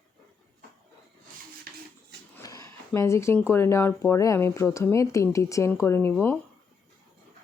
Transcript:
Magic ring করে নেওয়ার পরে আমি প্রথমে 3টি চেন করে নিব।